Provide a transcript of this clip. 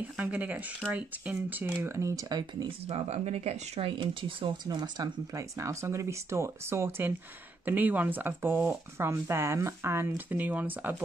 I'm going to get straight into, I need to open these as well, but I'm going to get straight into sorting all my stamping plates now. So I'm going to be sorting the new ones that I've bought from them and the new ones that I